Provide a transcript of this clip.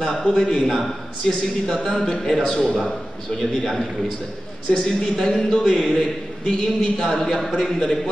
Poverina si è sentita tanto, era sola, bisogna dire anche questo, si è sentita in dovere di invitarli a prendere.